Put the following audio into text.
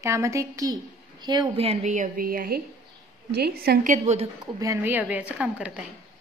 यामध्ये की हे उभयान्वयी अव्यय आहे, जे संकेतबोधक उभयान्वयी अव्ययाचं काम करत आहे.